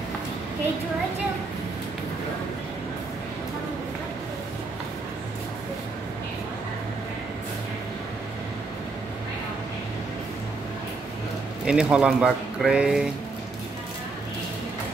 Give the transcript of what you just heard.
Keju aja. Ini Holland Bakery.